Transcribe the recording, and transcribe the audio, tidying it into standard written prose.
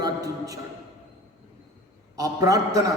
ప్రార్థించాడు. ఆ ప్రార్థన.